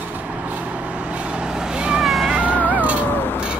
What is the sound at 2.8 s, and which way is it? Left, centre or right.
Cat, right.